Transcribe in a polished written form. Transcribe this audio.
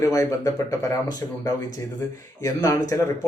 ബന്ധപ്പെട്ട പരാമർശങ്ങൾ ഉണ്ടാവുകയും ചെയ്തത് എന്നാണ് ചില.